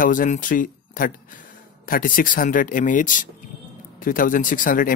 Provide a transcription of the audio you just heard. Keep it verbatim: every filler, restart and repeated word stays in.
Thousand three thirty six hundred M A H, three thousand six hundred.